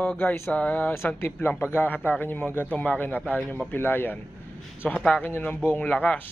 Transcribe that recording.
So guys, isang tip lang, pag hatakin yung mga ganitong makina at ayaw nyo mapilayan, so hatakin nyo ng buong lakas.